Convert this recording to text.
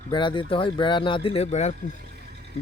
বেড়া দিতে হয়। বেড়া না দিলে বেড়ার।